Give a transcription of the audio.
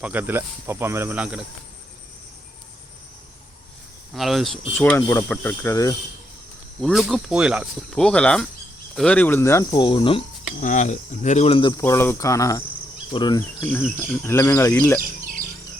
பக்கத்தில் பப்பா மரமெல்லாம் கிடக்கு. அங்கே வந்து சூழன் போடப்பட்டிருக்கிறது. உள்ளுக்கு போகலாம், ஏறி விழுந்து தான் போகணும். ஏறி விழுந்து போகிற அளவுக்கான ஒரு நிலைமைகள் இல்லை.